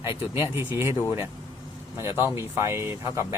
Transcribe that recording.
ไอจุดเนี้ยที่ชี้ให้ดูเนี่ย มันจะต้องมีไฟเท่ากับ